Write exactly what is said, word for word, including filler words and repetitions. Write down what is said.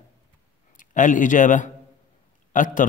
الإجابة الترجمة.